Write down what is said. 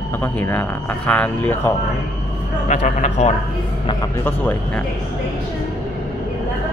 แล้วก็เห็นอาคารเรือของ ราชวัฒน์พระนครนะครับนี่ก็สวยนะ